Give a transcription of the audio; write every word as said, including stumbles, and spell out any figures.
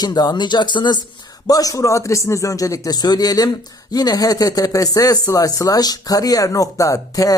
Şimdi anlayacaksınız. Başvuru adresinizi öncelikle söyleyelim. Yine H T T P S slash slash kariyer nokta T.